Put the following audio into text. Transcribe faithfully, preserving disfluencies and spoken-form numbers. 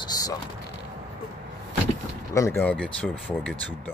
Or something. Let me go and get to it before it get too dark.